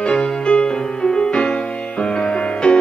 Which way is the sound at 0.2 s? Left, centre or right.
Left.